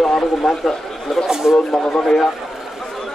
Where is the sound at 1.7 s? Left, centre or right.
Centre.